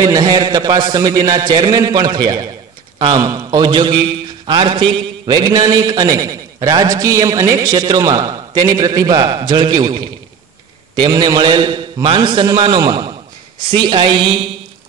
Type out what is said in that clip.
નહેર તપાસ સમિતિના ચેરમેન પણ થયા. આમ ઔદ્યોગિક, આર્થિક, વૈજ્ઞાનિક અને રાજકીય એમ અનેક ક્ષેત્રોમાં તેની પ્રતિભા ઝળકી ઉઠી. તેમને મળેલ માન સન્માનોમાં સીઆઈઈ.